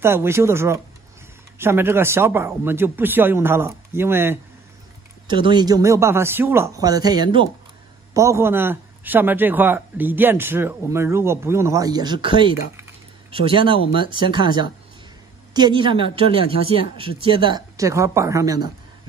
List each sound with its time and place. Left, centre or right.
0.0 s a man's voice: centre